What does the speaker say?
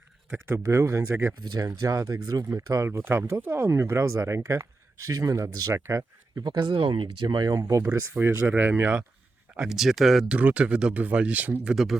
Tak to był, więc jak ja powiedziałem, dziadek, zróbmy to albo tamto, to on mi brał za rękę, szliśmy nad rzekę i pokazywał mi, gdzie mają bobry swoje żeremia, a gdzie te druty wydobywali.